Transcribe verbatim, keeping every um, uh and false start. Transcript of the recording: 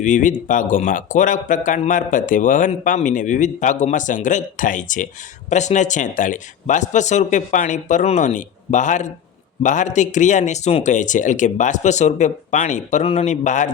વિવિધ ભાગોમાં. ખોરાક પ્રકાંડ મારફતે વહન પામીને વિવિધ ભાગોમાં સંગ્રહ થાય છે. પ્રશ્ન છેતાલીસ, બાષ્પ સ્વરૂપે પાણી પર્ણોની બહાર બહારતી ક્રિયાને શું કહે છે? એટલે કે બાષ્પ સ્વરૂપે પાણી પર્ણોની બહાર.